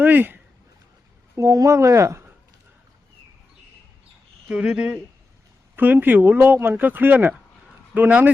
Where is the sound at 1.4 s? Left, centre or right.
Right.